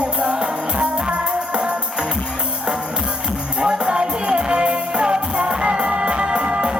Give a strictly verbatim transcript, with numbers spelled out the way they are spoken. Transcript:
หัวใจพี่เองก็แพ้